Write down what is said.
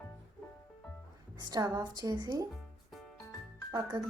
Stove off చేసి పక్కకు.